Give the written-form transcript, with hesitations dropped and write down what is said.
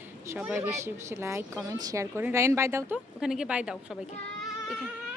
সবাই বেশি বেশি like, comment, share করেন। রায়ান, বাই দাও তো, ওখানে গিয়ে বাই দাও সবাইকে এখানে।